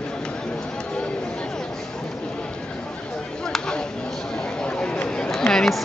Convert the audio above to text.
Yani.